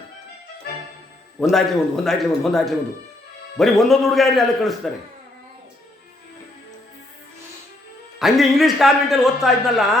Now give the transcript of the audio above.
ಒಂದಾಯ್ತು ಒಂದು, ಒಂದಾಯ್ತು ಒಂದು, ಒಂದಾಯ್ತು ಒಂದು, ಬರೀ ಒಂದೊಂದು ಹುಡುಗ ಇರಲಿ ಅಲ್ಲಿ ಕಳಿಸ್ತಾರೆ. ಹಂಗೆ ಇಂಗ್ಲೀಷ್ ಕಾನ್ವೆಂಟಲ್ಲಿ ಓದ್ತಾ ಇದ್ನಲ್ಲ.